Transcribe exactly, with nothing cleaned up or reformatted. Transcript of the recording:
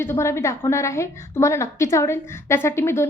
तुम्हाला मी दाखवणार आहे, तुम्हाला नक्कीच आवडेल. त्यासाठी मी दोन.